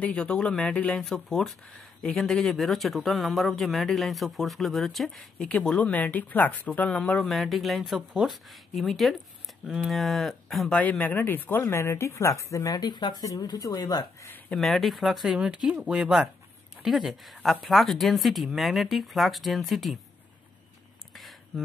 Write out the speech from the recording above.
থেকে যতগুলো magnetic lines of force এখান থেকে যে বেরোচ্ছে, total number of যে magnetic lines of ফোর্সগুলো বেরোচ্ছে, একে বলবো magnetic flux. Total number of magnetic lines of force emitted by a magnet is called magnetic flux. The magnetic ফ্লাক্সের unit হচ্ছে ওয়েবার। এই ম্যাগনেটিক ফ্লাক্সের ইউনিট কি? ওয়েবার, ঠিক আছে। আর flux density, magnetic flux density.